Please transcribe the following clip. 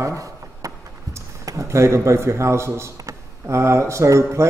A plague on both your houses. So